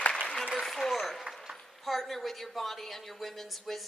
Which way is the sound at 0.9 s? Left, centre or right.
Centre.